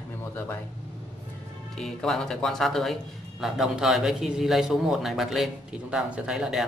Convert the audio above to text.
11 giờ 7. Thì các bạn có thể quan sát thấy là đồng thời với khi relay số 1 này bật lên thì chúng ta sẽ thấy là đèn.